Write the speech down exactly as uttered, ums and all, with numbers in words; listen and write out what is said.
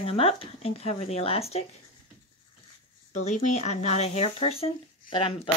Them up and cover the elastic. Believe me, I'm not a hair person, but I'm a bow.